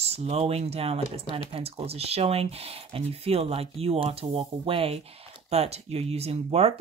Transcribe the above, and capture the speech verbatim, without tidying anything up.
Slowing down, like this Knight of Pentacles is showing, and you feel like you ought to walk away, but you're using work.